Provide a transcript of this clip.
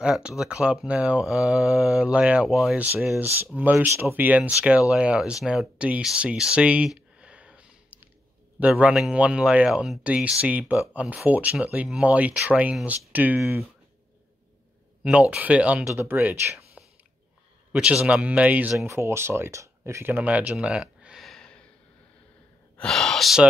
at the club now, layout-wise, is most of the N-scale layout is now DCC. They're running one layout on DC, but unfortunately my trains do not fit under the bridge, which is an amazing foresight, if you can imagine that. So